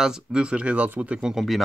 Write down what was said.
De certeza absoluta que vão combinar.